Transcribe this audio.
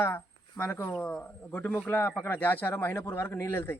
మనకు గొట్టుముక్కల పక్కన ద్యాచారం, అయినపూర్ వరకు నీళ్ళు వెళ్తాయి.